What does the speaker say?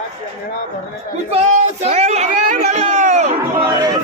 मेळावा भरण्यात आलेला आहे.